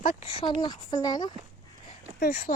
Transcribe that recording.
Поки що одна хвилина пройшла.